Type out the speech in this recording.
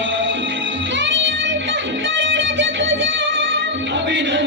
करी अंतःकरण तुझा. अभिनंदन.